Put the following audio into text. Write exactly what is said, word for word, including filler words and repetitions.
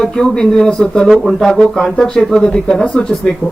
Q ಬಿಂದುವಿನ ಸುತ್ತಲೂ ಉಂಟಾಗುವ ಕಾಂತಕ್ಷೇತ್ರದ ದಿಕ್ಕನ್ನು ಸೂಚಿಸಬೇಕು.